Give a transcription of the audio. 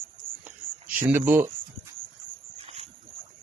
Şimdi bu.